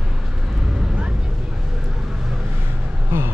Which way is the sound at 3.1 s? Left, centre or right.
Right.